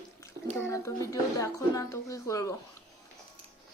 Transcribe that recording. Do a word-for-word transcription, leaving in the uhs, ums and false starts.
তোমরা তো ভিডিও দেখো না, তো কি করবো?